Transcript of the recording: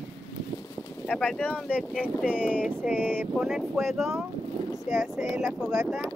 La parte donde se pone el fuego, se hace la fogata.